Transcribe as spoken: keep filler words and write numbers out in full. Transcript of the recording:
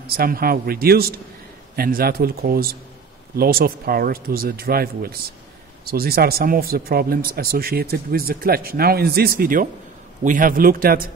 Somehow reduced, and that will cause loss of power to the drive wheels. So these are some of the problems associated with the clutch. Now in this video, we have looked at.